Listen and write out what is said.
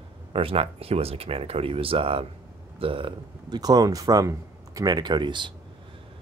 Or it's not, he wasn't Commander Cody, he was the clone from Commander Cody's.